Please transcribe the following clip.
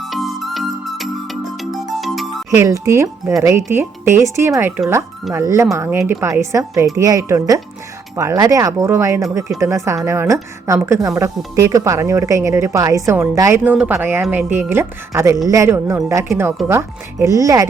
ഹെൽത്തിയും വെറൈറ്റിയും ടേസ്റ്റിയുമായിട്ടുള്ള നല്ല മാങ്ങേണ്ടി പായസം റെഡിയായിട്ടുണ്ട്. വളരെ അപൂർവമായി നമുക്ക് കിട്ടുന്ന സാധനമാണ്. നമുക്ക് നമ്മുടെ കുട്ടികൾക്ക് പറഞ്ഞു കൊടുക്കാൻ ഇങ്ങനെ ഒരു പായസം ഉണ്ടായിരുന്നു എന്ന് പറയാൻ വേണ്ടിയെങ്കിലും അതെല്ലാവരും ഒന്ന് ഉണ്ടാക്കി നോക്കുക. എല്ലാവരും.